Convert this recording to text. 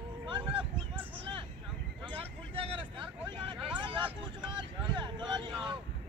मार मेरा पूछ मार खुलना है। यार खुल जाएगा रास्ता। यार खोल जाना। यार पूछ मार। चलो जी।